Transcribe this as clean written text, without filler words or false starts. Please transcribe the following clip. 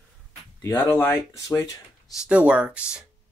The other light switch still works.